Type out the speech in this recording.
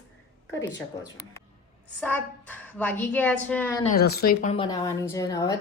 કરી શકો છો. 7 વાગી ગયા છે અને રસોઈ પણ બનાવવાની છે અને હવે.